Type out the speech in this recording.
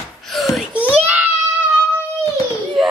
Yay!